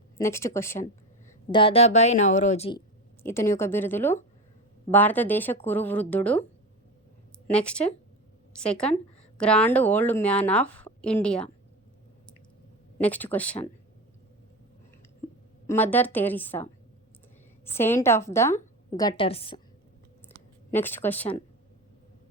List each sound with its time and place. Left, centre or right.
0.2 s a woman's voice: centre
3.2 s a woman's voice: centre
7.5 s speech: centre
13.0 s speech: centre
15.6 s a woman's voice: centre
17.7 s a woman's voice: centre
20.2 s a sound: centre